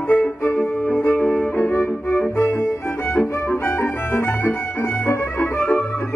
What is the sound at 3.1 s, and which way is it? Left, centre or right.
Music, left.